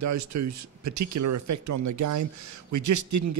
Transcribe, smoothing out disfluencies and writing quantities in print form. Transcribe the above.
Those two's particular effect on the game. We just didn't.